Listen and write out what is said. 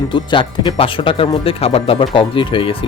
কিন্তু 400 থেকে 500 টাকার মধ্যে খাবার দাবার কমপ্লিট হয়ে গেছিল।